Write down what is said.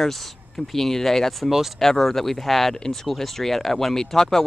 Competing today. That's the most ever that we've had in school history at one meet. Talk about